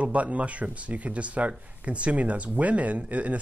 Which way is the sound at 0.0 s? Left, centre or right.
Right.